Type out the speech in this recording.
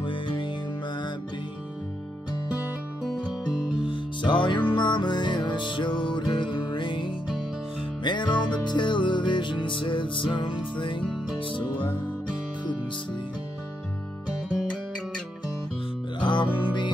Where you might be. Saw your mama and I showed her the ring. Man on the television said something, so I couldn't sleep. But I won't be.